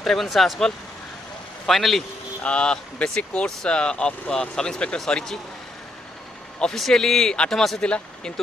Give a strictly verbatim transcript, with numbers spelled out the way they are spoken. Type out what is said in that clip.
Ravenshaw Aspal. Finally basic course of sub inspector ସରିଛି। Officially ଆଠ ମାସ ଥିଲା, କିନ୍ତୁ।